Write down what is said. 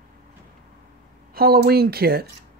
Halloween kit.